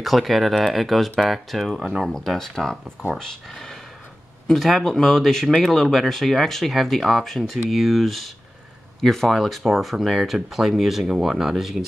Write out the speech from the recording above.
Click out of that, it goes back to a normal desktop, of course. In the tablet mode, they should make it a little better so you actually have the option to use your file explorer from there to play music and whatnot. As you can